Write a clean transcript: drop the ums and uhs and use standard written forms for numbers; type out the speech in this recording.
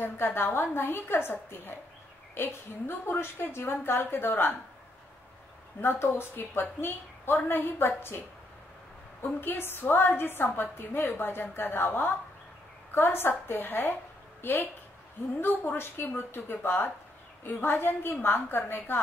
का दावा नहीं कर सकती है। एक हिंदू पुरुष के जीवन काल के दौरान न तो उसकी पत्नी और न ही बच्चे उनकी स्वअर्जित संपत्ति में विभाजन का दावा कर सकते हैं। एक हिंदू पुरुष की मृत्यु के बाद विभाजन की मांग करने का।